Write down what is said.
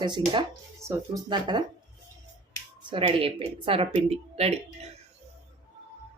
ఇంకా. సో చూస్తున్నారు కదా, సో రెడీ అయిపోయింది సర్వపిండి రెడీ.